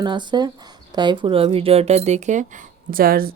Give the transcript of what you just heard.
আছে, তাই পুরো ভিডিওটা দেখে যার।